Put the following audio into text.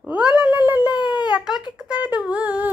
ఓలలలలే, ఎక్కడికి ఎక్కుతావు నువ్వు?